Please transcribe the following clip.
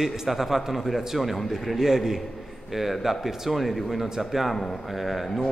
È stata fatta un'operazione con dei prelievi da persone di cui non sappiamo nome.